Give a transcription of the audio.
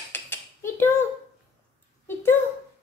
Mitu, Mitu.